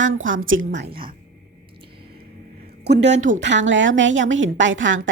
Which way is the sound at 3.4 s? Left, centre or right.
Right.